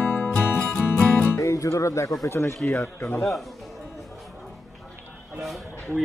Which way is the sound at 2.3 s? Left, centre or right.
Left.